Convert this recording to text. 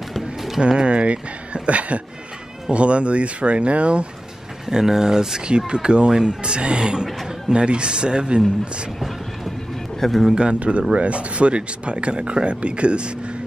All right, we'll hold on to these for right now, and let's keep going. Dang, 97s. Haven't even gone through the rest. Footage is probably kind of crappy because